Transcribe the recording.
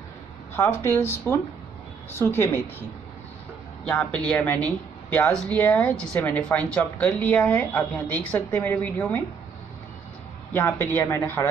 Half tea spoon सूखे मेथी। यहाँ पे लिया है मैंने प्याज लिया है जिसे मैंने फाइन चॉप्ड कर लिया है, आप यहाँ देख सकते हैं मेरे वीडियो में। यहाँ पे लिया है मैंने हरा।